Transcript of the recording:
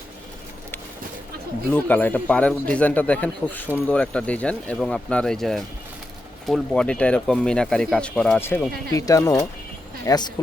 Blue colour, এটা পাড়ের ডিজাইনটা দেখেন, খুব সুন্দর একটা ডিজাইন। এবং আপনার এই যে ফুল বডিটা এরকম মিনাকারি কাজ করা আছে এবং পিটানো।